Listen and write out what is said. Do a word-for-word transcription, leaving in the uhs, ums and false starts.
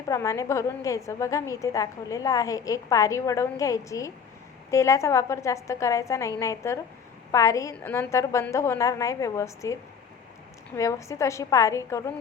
प्रमाणे भरून घ्यायचं. बघा, मी इथे दाखवलेलं आहे. एक पारी वडवून घ्यायची. तेलाचा वापर जास्त करायचा नाही, नाहीतर पारी नंतर बंद होणार नाही व्यवस्थित. व्यवस्थित अशी पारी करून.